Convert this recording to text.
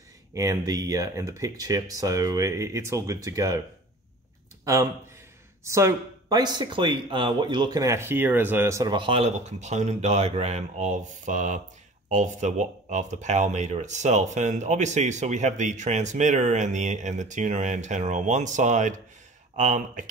And the PIC chip, so it's all good to go. So basically, what you're looking at here is a sort of a high-level component diagram of the power meter itself. And obviously, so we have the transmitter and the tuner antenna on one side. A